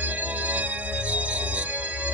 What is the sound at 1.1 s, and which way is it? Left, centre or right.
Music, right.